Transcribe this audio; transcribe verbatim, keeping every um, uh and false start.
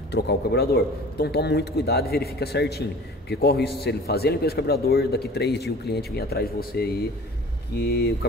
Trocar o carburador. Então toma muito cuidado e verifica certinho, porque corre o risco de você fazer a limpeza do carburador, daqui três dias o cliente vem atrás de você aí, que o